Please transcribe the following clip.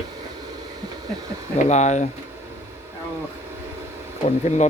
ละลาย เอา ขนขึ้นรถ